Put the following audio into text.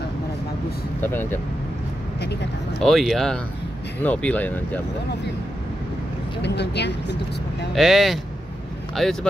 Barat bagus. Siapa yang ngancam? Tadi kata Abang. Oh iya, Novi lah yang ngancam. Oh, Novi. Bentuknya? Bentuk seperti apa? Ayo cepat.